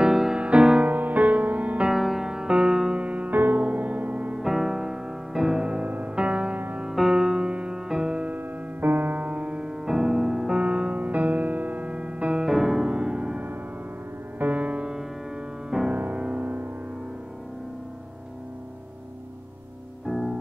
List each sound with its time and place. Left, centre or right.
0.0 s music: centre
0.8 s music: right
1.9 s music: centre
3.3 s music: right
4.4 s music: centre
6.9 s music: centre
8.4 s music: right
20.1 s music: centre